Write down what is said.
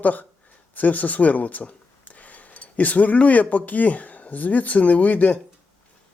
Це все сверлиться. І сверлю я, поки звідси не вийде.